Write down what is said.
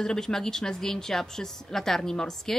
Zrobić magiczne zdjęcia przy latarni morskiej.